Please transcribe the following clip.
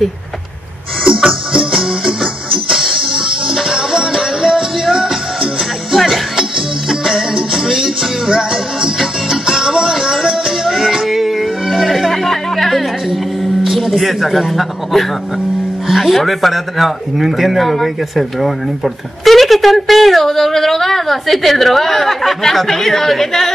Ven aquí, quiero decirte algo. Volvé para atrás. No, y no entiendo lo que hay que hacer, pero bueno, no importa. Tenés que estar en pedo, drogado, hacete el drogado, que está en pedo, que está.